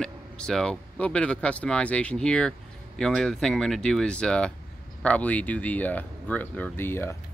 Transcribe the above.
So a little bit of a customization here. The only other thing I'm going to do is probably do the grill or the